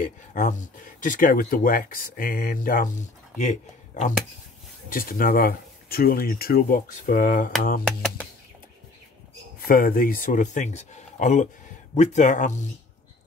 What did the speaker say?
Just go with the wax and yeah, just another tool in your toolbox for these sort of things. I look with the